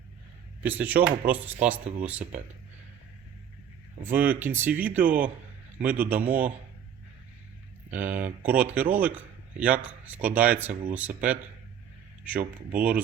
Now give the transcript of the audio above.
Після чого просто скласти велосипед. В кінці відео ми додамо короткий ролик, як складається велосипед, щоб було.